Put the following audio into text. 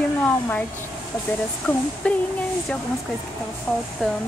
No Walmart fazer as comprinhas de algumas coisas que estavam faltando.